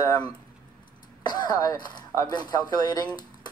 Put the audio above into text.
I've been calculating.